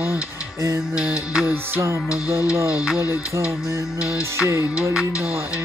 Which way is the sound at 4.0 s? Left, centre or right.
Left.